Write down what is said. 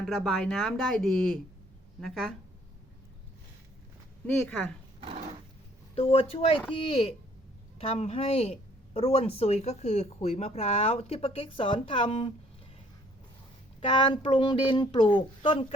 ระบายน้ำได้ดี นะคะ นี่ค่ะ ตัวช่วยที่ ทำให้ร่วนซุยก็คือขุยมะพร้าวที่ป้ากิ๊กสอนทำการปรุงดินปลูกต้น